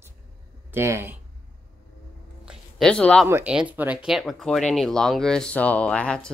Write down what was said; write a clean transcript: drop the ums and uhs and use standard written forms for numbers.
Dang. There's a lot more ants, but I can't record any longer, so I have to